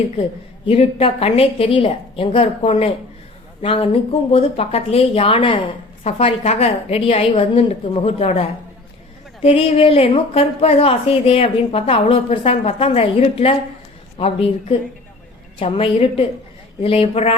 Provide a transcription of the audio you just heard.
இருக்குது. இருட்டாக கண்ணே தெரியல எங்கே இருக்கோன்னு. நாங்கள் நிற்கும் போது பக்கத்துலேயே யானை சஃபாரிக்காக ரெடி ஆகி வந்துருக்கு முகூர்த்தோட. தெரியவே இல்லை, என்னமோ கருப்பாக ஏதோ அசையுதே அப்படின்னு பார்த்தா அவ்வளோ பெருசான்னு பார்த்தா அந்த இருட்டில் அப்படி இருக்குது. செம்ம இருட்டு. இதில் எப்படா.